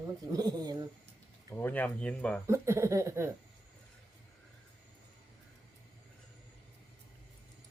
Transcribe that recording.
มันสิมีหิน โอ้ยำหินบ่